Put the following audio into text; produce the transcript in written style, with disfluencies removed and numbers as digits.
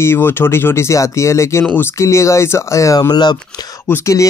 वो छोटी छोटी सी आती है, लेकिन उसके लिए गाइस मतलब उसके लिए।